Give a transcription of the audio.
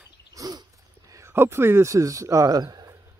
Hopefully this is